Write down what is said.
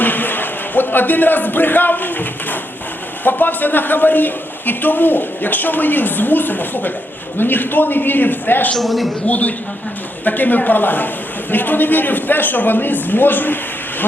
От один раз збрехав, попався на хабарі. І тому, якщо ми їх змусимо, слухайте, ну ніхто не вірив в те, що вони будуть такими в парламенті. Ніхто не вірив в те, що вони зможуть.